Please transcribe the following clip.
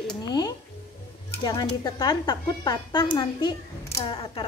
Ini jangan ditekan, takut patah nanti akar.